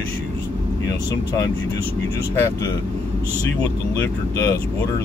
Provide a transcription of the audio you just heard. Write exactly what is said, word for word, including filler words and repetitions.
Issues. You know, sometimes you just you just have to see what the lifter does. What are